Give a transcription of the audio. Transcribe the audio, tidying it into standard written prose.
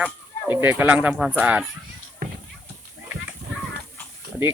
เด็กๆกำลังทำความสะอาด สวัสดี